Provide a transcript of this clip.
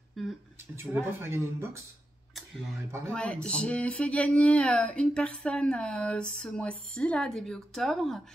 Et tu voulais pas faire gagner une box? Tu en avais parlé, Ouais, j'ai fait gagner une personne ce mois-ci, là, début octobre.